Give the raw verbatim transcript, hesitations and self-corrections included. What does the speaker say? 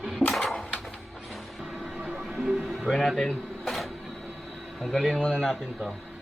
Gawin natin. Tanggalin muna natin to.